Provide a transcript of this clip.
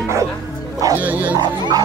Yeah.